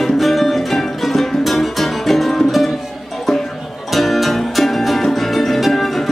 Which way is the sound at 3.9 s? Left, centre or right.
Centre.